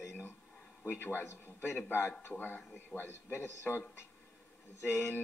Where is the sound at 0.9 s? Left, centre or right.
Left.